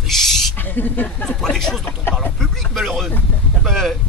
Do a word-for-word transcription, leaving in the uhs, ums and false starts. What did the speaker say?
Mais chut, c'est pas des choses dont on parle en public, malheureux. Mais.